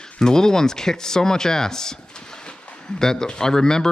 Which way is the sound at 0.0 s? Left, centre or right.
Left.